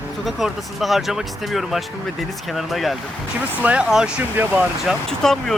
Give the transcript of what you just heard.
Sokak ortasında harcamak istemiyorum aşkım ve deniz kenarına geldim. Şimdi Sıla'ya aşığım diye bağıracağım. Hiç utanmıyorum.